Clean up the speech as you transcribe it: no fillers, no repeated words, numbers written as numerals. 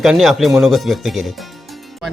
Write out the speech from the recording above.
आपले मनोगत व्यक्त केले.